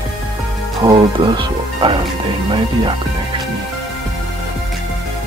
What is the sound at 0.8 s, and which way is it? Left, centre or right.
Speech, centre.